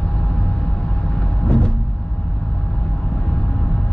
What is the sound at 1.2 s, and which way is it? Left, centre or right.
Vehicle, centre.